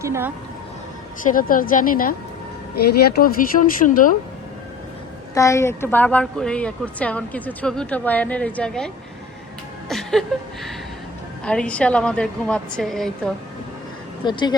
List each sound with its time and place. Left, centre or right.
0.0 s speech: centre
1.2 s speech: left
5.3 s speech: centre
9.9 s a sound: centre
11.4 s speech: centre
14.3 s speech: centre